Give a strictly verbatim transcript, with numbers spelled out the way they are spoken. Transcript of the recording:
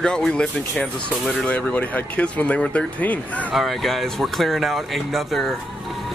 Forgot we lived in Kansas, so literally everybody had kids when they were thirteen. All right, guys, we're clearing out another